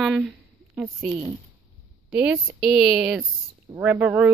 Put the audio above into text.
Let's see. This is Rebaroo.